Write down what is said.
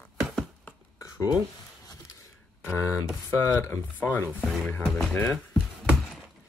Cool. And the third and final thing we have in here.